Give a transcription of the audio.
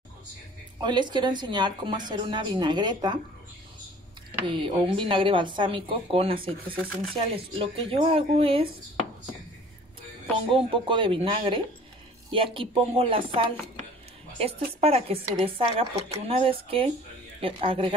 Hoy les quiero enseñar cómo hacer una vinagreta o un vinagre balsámico con aceites esenciales. Lo que yo hago es pongo un poco de vinagre y aquí pongo la sal. Esto es para que se deshaga, porque una vez que agregamos